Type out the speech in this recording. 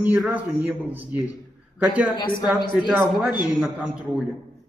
Ни разу не был здесь. Хотя это аварии на контроле.